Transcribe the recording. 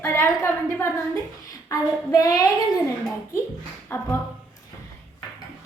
ഒരാൾ കമൻറ്റ് പറഞ്ഞുകൊണ്ട് അത് വേഗം തന്നെ ഉണ്ടാക്കി. അപ്പോൾ.